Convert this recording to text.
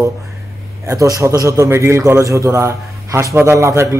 এত শত শত মেডিকেল কলেজ হতো না। হাসপাতাল না থাকলে।